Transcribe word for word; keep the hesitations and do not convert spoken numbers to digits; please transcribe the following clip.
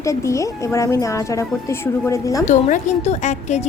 দিয়ে এবার আমি নাড়াচাড়া করতে শুরু করে দিলাম। তোমরা কিন্তু এক কেজি।